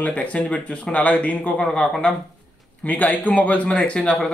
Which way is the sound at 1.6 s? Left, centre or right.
Centre.